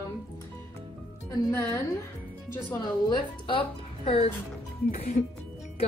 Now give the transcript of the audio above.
And then just want to lift up her